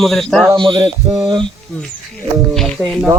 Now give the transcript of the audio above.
ಮುದ್ರಿತ್ತ? ಭಾಳ ಮುದ್ರಿತ್ತು. ಮತ್ತೆ ಇನ್ನು?